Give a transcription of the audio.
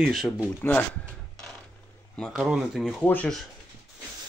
Тише будь, на. Макароны ты не хочешь.